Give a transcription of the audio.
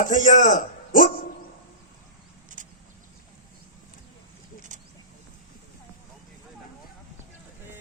ทยาวุฒิ